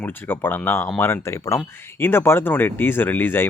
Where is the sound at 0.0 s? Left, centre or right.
Left.